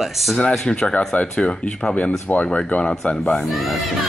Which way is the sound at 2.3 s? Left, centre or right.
Left.